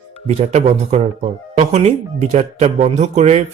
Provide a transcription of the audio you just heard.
বিটারটা বন্ধ করার পর। তখনই বিটারটা বন্ধ করে।